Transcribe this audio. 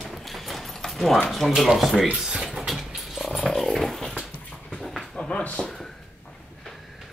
Right, it's one of the love suites. Wow. Oh, nice.